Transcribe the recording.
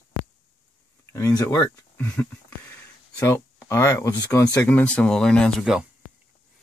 That means it worked. So, all right, we'll just go in segments and we'll learn as we go.